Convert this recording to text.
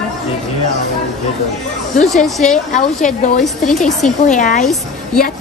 GG ao G2. Do GG ao G2, R$ 35. E